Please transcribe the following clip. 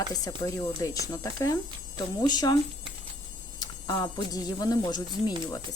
Періодично таке, тому що події, вони можуть змінюватися.